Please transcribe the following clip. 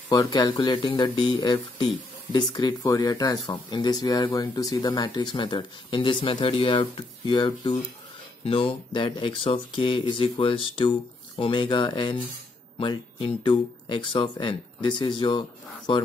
For calculating the DFT, discrete Fourier transform. In this we are going to see the matrix method. In this method you have to know that x of k is equals to omega n into x of n. This is your formula.